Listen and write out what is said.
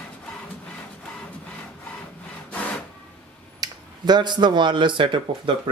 That's the wireless setup of the